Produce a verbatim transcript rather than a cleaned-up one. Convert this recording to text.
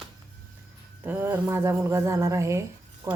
तर माझा मुलगा जाणार आहे.